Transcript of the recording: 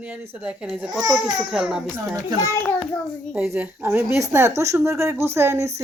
নিয়ে নিছে দেখেন, এই যে কত কিছু খেলনা বিছনায়। এই যে আমি বিছনা এত সুন্দর করে গুছায় নিছি।